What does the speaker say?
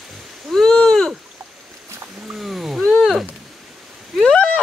うー。うー。う。